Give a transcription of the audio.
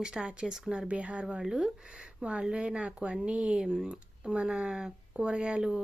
Start చేసుకున్నారు బీహార్ వాళ్ళు. వాళ్ళే నాకు అన్నీ మన కూరగాయలు.